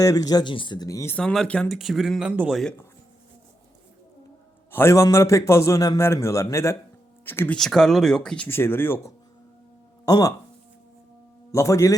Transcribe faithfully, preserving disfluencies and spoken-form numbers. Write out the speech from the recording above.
Yapabileceği cinstedir. İnsanlar kendi kibirinden dolayı hayvanlara pek fazla önem vermiyorlar. Neden? Çünkü bir çıkarları yok, hiçbir şeyleri yok. Ama lafa gelince